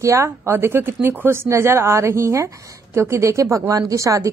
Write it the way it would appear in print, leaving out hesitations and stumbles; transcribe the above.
किया। और देखिए कितनी खुश नजर आ रही हैं, क्योंकि देखिए भगवान की शादी।